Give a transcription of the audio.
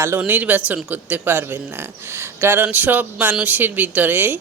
ভালো নির্বাচন করতে পারবেন না, কারণ সব মানুষের ভিতরেই।